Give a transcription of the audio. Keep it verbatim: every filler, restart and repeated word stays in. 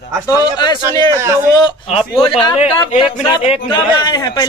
तो सुनिए, तो वो आपको वो आप कब एक मिनट एक मिनट कब आए हैं पहले?